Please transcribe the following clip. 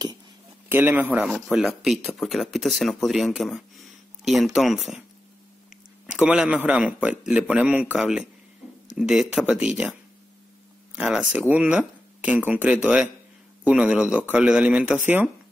¿Qué le mejoramos? Pues las pistas, porque las pistas se nos podrían quemar. Y entonces, ¿cómo las mejoramos? Pues le ponemos un cable de esta patilla a la segunda, que en concreto es uno de los dos cables de alimentación.